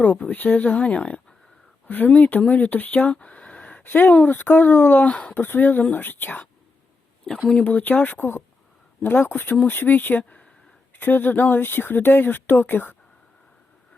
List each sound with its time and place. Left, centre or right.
0.0 s speech: left
7.3 s speech: centre
7.6 s speech: left
8.2 s speech: left
10.9 s speech: left